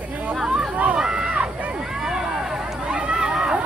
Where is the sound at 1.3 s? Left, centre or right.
Right.